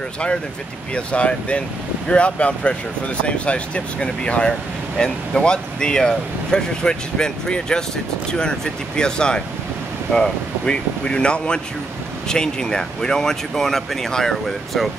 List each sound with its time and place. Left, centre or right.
0.9 s speech: centre